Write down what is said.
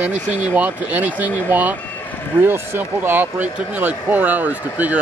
Anything you want to anything you want. Real simple to operate. Took me like 4 hours to figure